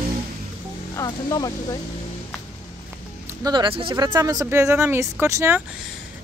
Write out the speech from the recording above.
A, ten domek tutaj. No dobra, słuchajcie, wracamy sobie, za nami jest skocznia.